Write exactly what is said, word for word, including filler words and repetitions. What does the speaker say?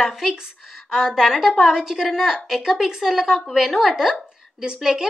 Graphics දැනට පාවිච්චි කරන එක පික්සල් එකක් වෙනුවට ඩිස්ප්ලේ එකේ.